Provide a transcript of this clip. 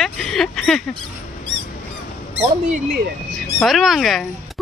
குழந்தையே இல்லையே. வருவாங்க.